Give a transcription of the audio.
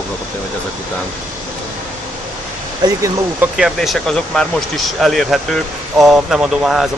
Fognak kapni majd ezek után? Egyébként maguk a kérdések azok már most is elérhetők a Nem adom a házam.